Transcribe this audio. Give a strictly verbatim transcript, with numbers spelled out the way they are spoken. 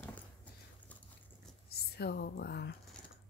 So uh,